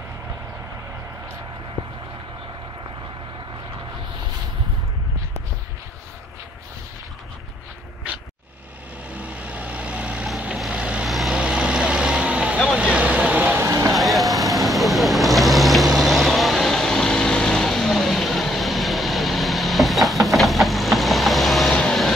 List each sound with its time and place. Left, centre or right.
9.1 s vehicle: centre
11.1 s vehicle: centre
11.3 s vehicle: centre
13.7 s vehicle: right
13.9 s vehicle: centre